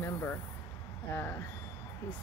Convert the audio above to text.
Remember, he